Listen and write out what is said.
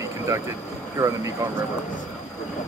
Conducted here on the Mekong River.